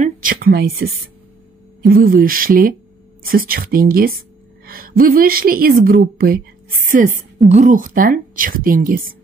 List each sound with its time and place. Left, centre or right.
0.0 s a woman's voice: right